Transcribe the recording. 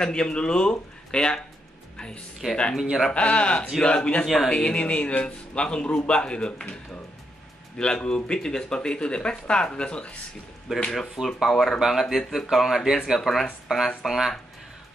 Diam dulu kayak ais, kayak menyerap energi di lagunya seperti gitu. Ini nih, dan langsung berubah gitu. Gitu. Di lagu Beat juga seperti itu deh, pesta terus langsung ais, gitu. Bener-bener full power banget dia tuh kalau nge-dance nggak pernah setengah-setengah.